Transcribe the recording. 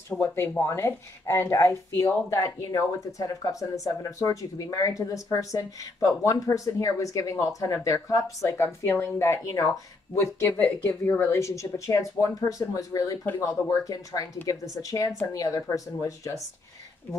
To what they wanted. And I feel that, you know, with the Ten of Cups and the Seven of Swords, you could be married to this person, but one person here was giving all 10 of their cups. Like, I'm feeling that, you know, with give your relationship a chance, one person was really putting all the work in trying to give this a chance, and the other person was just